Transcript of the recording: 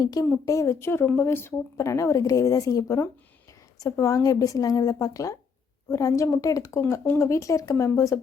இன்றைக்கி முட்டையை வச்சு ரொம்பவே சூப்பரான ஒரு கிரேவி தான் செய்ய போகிறோம். ஸோ இப்போ வாங்க எப்படி செய்யலாங்கிறத பார்க்கலாம். ஒரு 5 முட்டை எடுத்துக்கோங்க. உங்கள் வீட்டில் இருக்க மெம்பர்ஸை.